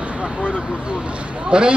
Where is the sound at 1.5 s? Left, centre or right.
Right.